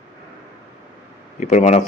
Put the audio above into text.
ఇప్పుడు మనం.